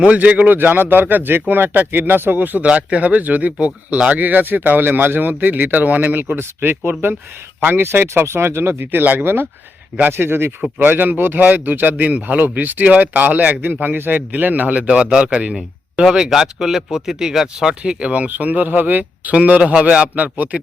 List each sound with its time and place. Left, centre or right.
0.0 s a man's voice: right
15.5 s speech: centre; by 20.6 s right